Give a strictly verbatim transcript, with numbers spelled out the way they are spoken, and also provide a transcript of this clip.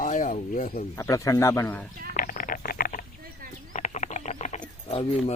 आया व्यसन। આપણા ઠંડા બનવા. अभी।